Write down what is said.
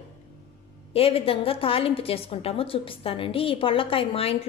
ఏ విధంగా తాలింపు చేసుకుంటామో చూపిస్తానండి. ఈ పొల్లకాయ మా ఇంట్లో